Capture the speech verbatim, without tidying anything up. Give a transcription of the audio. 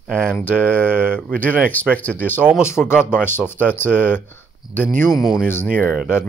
And uh, we didn't expect this. I almost forgot myself that uh, the new moon is near. That.